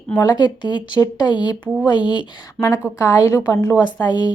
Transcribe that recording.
మొలకెత్తి చెట్టు అయ్యి పువ్వు అయ్యి మనకు కాయలు పండ్లు వస్తాయి.